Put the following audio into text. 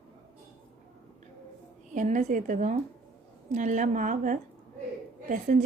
எண்ணெய் சேர்த்ததும் நல்லா மாவை பிசைஞ்சு.